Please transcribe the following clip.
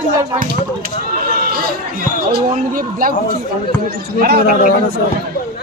Our one black.